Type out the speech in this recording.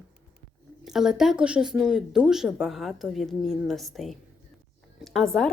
Але також існує дуже багато відмінностей. А зараз